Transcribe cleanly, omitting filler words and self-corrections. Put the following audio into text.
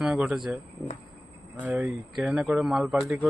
সময় ঘটেছে, ওই ক্রেনে করে মাল পাল্টি।